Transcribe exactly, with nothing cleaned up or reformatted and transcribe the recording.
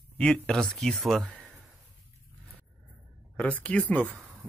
И раскисло. Раскиснув,